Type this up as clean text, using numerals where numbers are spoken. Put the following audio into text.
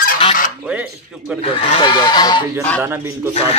ओए चुप कर जाओ, चुप कर जाओ। और फिर जो है दाना भी इनको साथ।